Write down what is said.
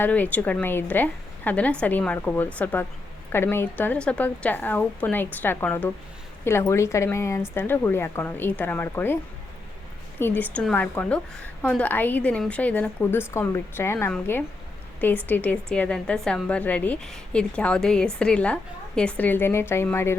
ಹೆಚ್ಚು ಕಡಿಮೆ ಇದ್ದರೆ ಅದನ್ನು ಸರಿ ಮಾಡ್ಕೋಬೋದು. ಸ್ವಲ್ಪ ಕಡಿಮೆ ಇತ್ತು ಅಂದರೆ ಸ್ವಲ್ಪ ಉಪ್ಪನ್ನ ಎಕ್ಸ್ಟ್ರಾ ಹಾಕ್ಕೊಳೋದು, ಇಲ್ಲ ಹುಳಿ ಕಡಿಮೆ ಅನಿಸ್ತಂದರೆ ಹುಳಿ ಹಾಕ್ಕೊಳೋದು, ಈ ಥರ ಮಾಡ್ಕೊಳ್ಳಿ. ಇದಿಷ್ಟನ್ನು ಮಾಡಿಕೊಂಡು ಒಂದು 5 ನಿಮಿಷ ಇದನ್ನು ಕುದಿಸ್ಕೊಂಬಿಟ್ರೆ ನಮಗೆ ಟೇಸ್ಟಿ ಟೇಸ್ಟಿಯಾದಂಥ ಸಾಂಬಾರು ರೆಡಿ. ಇದಕ್ಕೆ ಯಾವುದೇ ಹೆಸರಿಲ್ಲ, ಹೆಸ್ರಿಲ್ದೇ ಟ್ರೈ ಮಾಡಿರೋ.